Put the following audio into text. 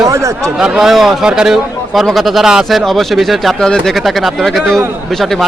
তারপরে সরকারি কর্মকর্তা যারা আছেন অবশ্যই বিষয়টি আপনারা দেখে থাকেন, আপনারা কিন্তু বিষয়টি।